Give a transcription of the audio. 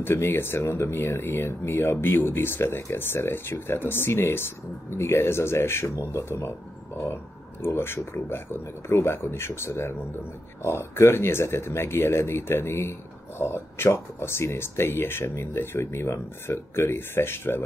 Még egyszer mondom, mi a biodíszleteket szeretjük. Tehát a színész, mindig ez az első mondatom a olvasópróbákon, meg a próbákon is sokszor elmondom, hogy a környezetet megjeleníteni, csak a színész, teljesen mindegy, hogy mi van köré festve,